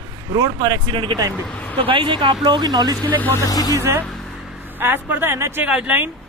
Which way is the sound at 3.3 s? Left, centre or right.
Left.